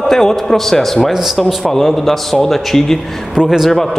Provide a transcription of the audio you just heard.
Até outro processo, mas estamos falando da solda TIG para o reservatório.